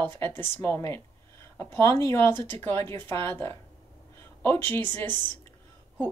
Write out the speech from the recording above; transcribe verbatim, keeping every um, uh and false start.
At this moment upon the altar to God your Father. O Jesus, who